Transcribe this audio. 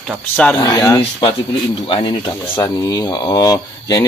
Udah besar nih ya. Ini sepatu kulit indukan ini udah besar nih. Oh, yang ini.